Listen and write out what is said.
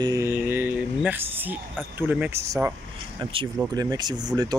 Et merci à tous les mecs, c'est ça, un petit vlog les mecs. Si vous voulez d'autres.